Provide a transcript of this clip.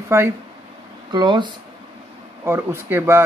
5 close, और उसके बाद।